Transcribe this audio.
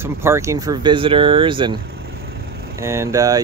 Some parking for visitors, and